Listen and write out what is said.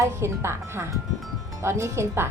เคนตะค่ะ ตอนนี้เคนตะ